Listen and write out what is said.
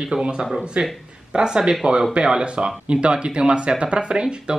Que eu vou mostrar pra você. Pra saber qual é o pé, olha só. Então aqui tem uma seta pra frente, então